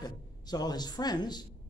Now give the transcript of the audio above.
So all his friends